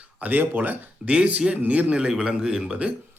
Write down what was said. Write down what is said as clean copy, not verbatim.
அதே போல் தேசிய நீர்நிலை விலங்கு என்பது